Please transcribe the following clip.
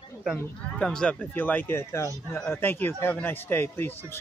Thumbs up if you like it. Thank you. Have a nice day. Please subscribe.